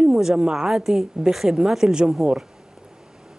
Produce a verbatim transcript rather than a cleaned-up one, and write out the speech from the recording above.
المجمعات بخدمات الجمهور.